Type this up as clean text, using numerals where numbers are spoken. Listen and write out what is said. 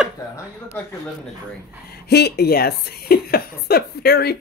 Like that, huh? You look like you're living the dream. Yes, he has a very